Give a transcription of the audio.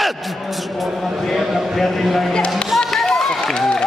Fucking hora.